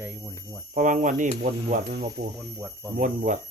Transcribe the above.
ใจบุญงวด เพราะว่างวดนี้บนบวชแมันบ่ปู่ บนบวช บนบวช